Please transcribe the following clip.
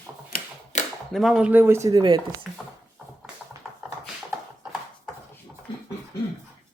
Нема можливості дивитися.